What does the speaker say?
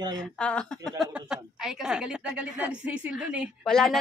Oo. Ay, kasi galit na galit na si Cecil dun eh. Wala na.